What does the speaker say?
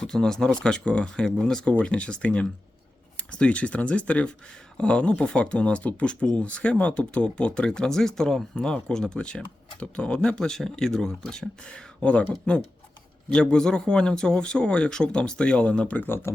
Тут у нас на розкачку, якби в низьковольтній частині стоїть 6 транзисторів. Ну, по факту у нас тут push-pull схема, тобто по 3 транзистора на кожне плече. Тобто одне плече і друге плече. Отак от. Ну, якби з урахуванням цього всього, якщо б там стояли, наприклад, там